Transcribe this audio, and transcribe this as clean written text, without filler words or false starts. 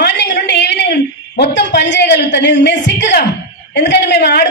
Morning నుండి evening మొత్తం పని చేయగలుగుతాం. మేము సిక్కుగా, ఎందుకంటే మేము.